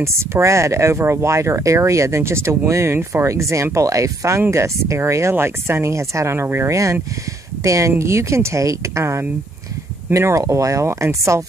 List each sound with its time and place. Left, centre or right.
0.0 s speech: right
7.6 s speech: right